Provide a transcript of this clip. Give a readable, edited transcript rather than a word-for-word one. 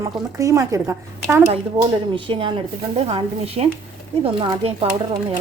നമുക്കൊന്ന് ക്രീമാക്കി എടുക്കാം. കാരണം ഇതുപോലൊരു മെഷീൻ ഞാൻ എടുത്തിട്ടുണ്ട്, ഹാൻഡ് മെഷീൻ. ഇതൊന്ന് ആദ്യം പൗഡർ ഒന്ന്.